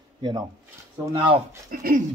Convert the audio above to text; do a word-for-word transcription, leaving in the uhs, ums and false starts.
You know. So now.